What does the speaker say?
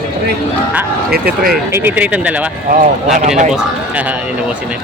Ha? 83. 83 itong dalawa. Oo, Sabi nila boss. Nila boss na.